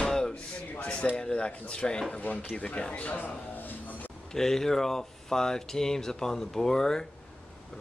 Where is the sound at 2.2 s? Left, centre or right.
Left.